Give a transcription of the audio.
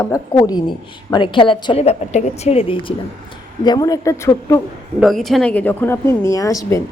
আমরা করিনি, মানে খেলার ছলে ব্যাপারটাকে ছেড়ে দিয়েছিলাম। যেমন একটা ছোট্ট ডগি ছানাকে যখন আপনি নিয়ে আসবেন।